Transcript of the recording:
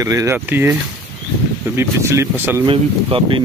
रह जाती है। अभी पिछली फसल में भी काफ़ी।